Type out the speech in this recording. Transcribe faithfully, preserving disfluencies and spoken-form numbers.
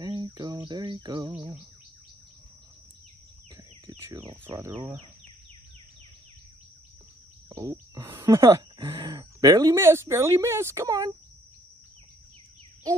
There you go, there you go. Okay, get you a little farther over. Oh, barely missed, barely missed. Come on.